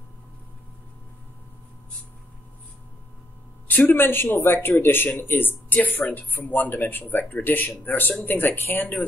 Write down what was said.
Two-dimensional vector addition is different from one-dimensional vector addition. There are certain things I can do and